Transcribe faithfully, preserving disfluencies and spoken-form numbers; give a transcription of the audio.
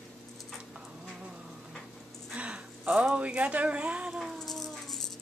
Oh. Oh, we got the rattle.